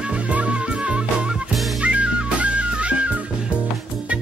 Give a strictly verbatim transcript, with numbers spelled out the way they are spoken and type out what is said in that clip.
(no speech)